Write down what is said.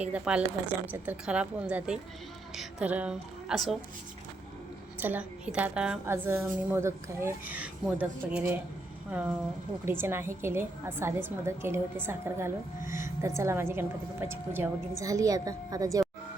एकदा पालक भाजी आमच्यात तर खराब होऊन जाते. तर असो, चला इथं आता आज मी मोदक काय मोदक वगैरे उकडीचे नाही केले, आज साधेच मोदक केले होते साखर घालून. तर चला, माझी गणपती बाप्पाची पूजा वगैरे झाली आता. आता जेव.